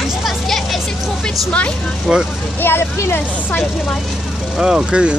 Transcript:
C'est parce qu'elle s'est trompée de chemin. Ouais. Et elle a pris le 5 km. Ah, ok.